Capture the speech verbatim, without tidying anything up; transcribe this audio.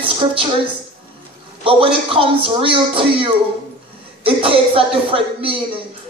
Scriptures, but when it comes real to you, it takes a different meaning.